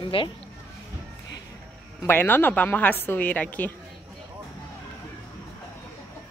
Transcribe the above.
¿Ve? Bueno, nos vamos a subir aquí.